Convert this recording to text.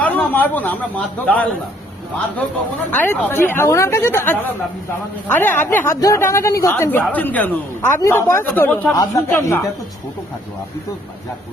না, মারবো না, আমরা মারধর করবো না, মারধর করবো না। আরে ওনার কাছে তো, আরে আপনি হাত ধরে টানাটানি করছেন কেন? করছেন কেন? আপনি তো বয়স্ক লোক। আপনাকে এটা তো ছোটখাটো, আপনি তো যা।